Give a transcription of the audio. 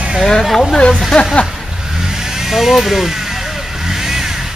É bom mesmo. Falou, Bruno.